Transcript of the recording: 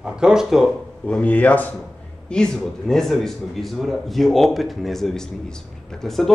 A kao što vam je jasno, izvod nezavisnog izvora je opet nezavisni izvor. Dakle, sad